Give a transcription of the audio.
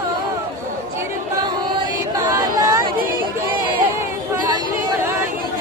कृपा होई बालाजी के।